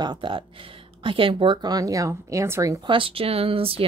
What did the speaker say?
About that. I can work on, answering questions,